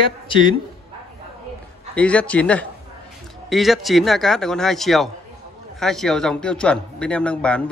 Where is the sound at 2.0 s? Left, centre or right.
Centre.